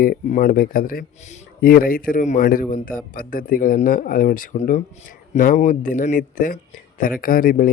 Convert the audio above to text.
ಮಾಡಬೇಕಾದ್ರೆ ಈ ರೈತರು ಮಾಡಿರುವಂಥ ಪದ್ಧತಿಗಳನ್ನು ಅಳವಡಿಸಿಕೊಂಡು ನಾವು ದಿನನಿತ್ಯ ತರಕಾರಿ ಬೆಳೆ.